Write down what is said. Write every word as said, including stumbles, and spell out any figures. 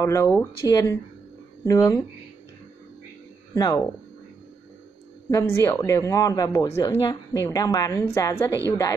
Nấu, chiên, nướng, nẩu, ngâm rượu đều ngon và bổ dưỡng nhá. Mình đang bán giá rất là ưu đãi.